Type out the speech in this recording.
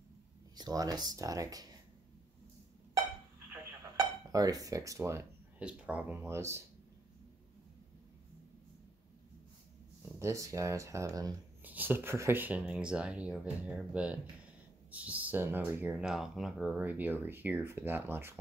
He's a lot of static. I already fixed what his problem was. This guy is having separation anxiety over there, but it's just sitting over here now. I'm not gonna really be over here for that much.